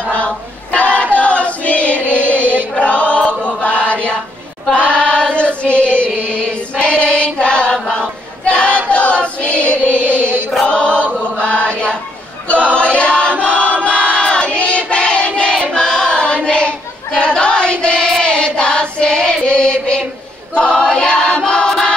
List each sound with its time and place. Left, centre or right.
0.0 s a sound: left
2.8 s choir: left
3.2 s chant: left
4.7 s female singing: left
8.5 s choir: left
10.7 s chant: left
12.4 s choir: left
16.4 s child singing: left
20.5 s choir: centre